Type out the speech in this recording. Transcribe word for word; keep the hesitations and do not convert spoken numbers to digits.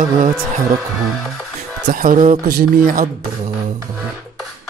غتحرقهم تحرق جميع الدار.